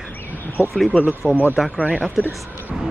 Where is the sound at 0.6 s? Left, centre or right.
Left.